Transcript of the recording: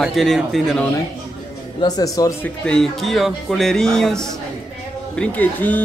Aquele não tem ainda não, né? Os acessórios que tem aqui, ó. Coleirinhos, brinquedinhos.